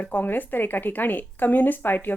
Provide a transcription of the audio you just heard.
काँग्रेस तर एका ठिकाणी कम्युनिस्ट पार्टी.